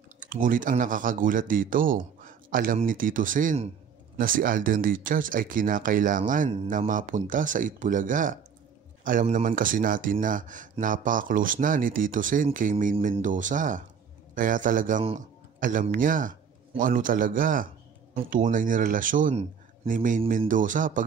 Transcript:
Ngunit ang nakakagulat dito, alam ni Tito Sen na si Alden Richards ay kinakailangan na mapunta sa Eat Bulaga. Alam naman kasi natin na napaka-close na ni Tito Sen kay Maine Mendoza. Kaya talagang alam niya kung ano talaga ang tunay na relasyon ni Maine Mendoza.